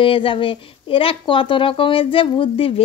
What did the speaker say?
হয়ে যাবে। এরা কত রকমের যে বুদ্ধি।